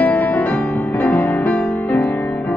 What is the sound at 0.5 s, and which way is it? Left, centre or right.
Music, left.